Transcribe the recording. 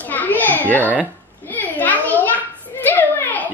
Yeah. Daddy, let's do it!